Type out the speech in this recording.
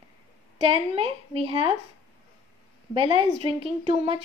10 में we have Bella is drinking too much.